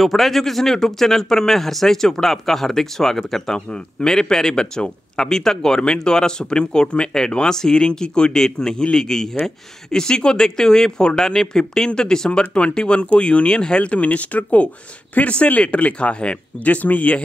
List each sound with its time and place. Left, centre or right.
0.0 s speech: centre; by 17.2 s left